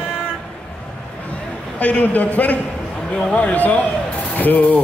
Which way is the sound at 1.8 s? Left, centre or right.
Left.